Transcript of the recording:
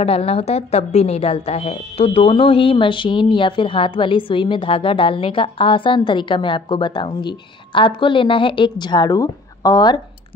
डालना होता है तब भी नहीं डालता है। तो दोनों ही मशीन या फिर हाथ वाली सुई में धागा डालने का आसान तरीका मैं आपको बताऊंगी। आपको लेना है एक झाड़ू और।